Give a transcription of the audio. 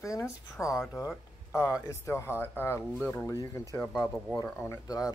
Finished product. It's still hot. I literally, you can tell by the water on it that I